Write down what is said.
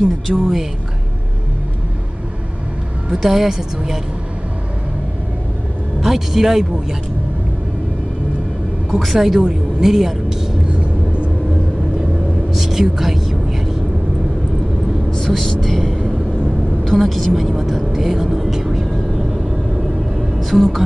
の上映会、舞台挨拶をやり、パイティティライブをやり、国際通りを練り歩き、子宮会議をやり、そして渡名喜島に渡って映画のロケをやり、その間。